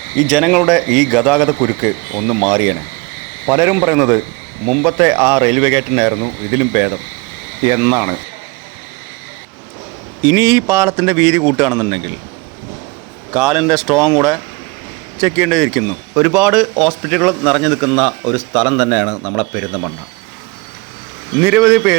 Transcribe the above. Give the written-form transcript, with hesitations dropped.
ഈ ജനങ്ങളുടെ ഈ ഗതാഗത കുരുക്ക് ഒന്ന് മാറിയേനെ. പലരും പറയുന്നത് മുമ്പത്തെ ആ റെയിൽവേ ഗേറ്റിനായിരുന്നു ഇതിലും ഭേദം എന്നാണ്. ഇനി ഈ പാലത്തിന്റെ വീതി കൂട്ടുകയാണെന്നുണ്ടെങ്കിൽ കാലിന്റെ സ്ട്രോങ് കൂടെ ചെക്ക് ചെയ്യേണ്ടിയിരിക്കുന്നു. ഒരുപാട് ഹോസ്പിറ്റലുകൾ നിറഞ്ഞു നിൽക്കുന്ന ഒരു സ്ഥലം തന്നെയാണ് നമ്മളെ പെരിന്തൽമണ്ണ. നിരവധി പേര്.